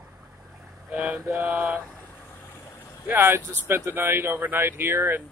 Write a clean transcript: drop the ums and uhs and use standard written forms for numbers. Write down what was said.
And yeah, I just spent the night overnight here and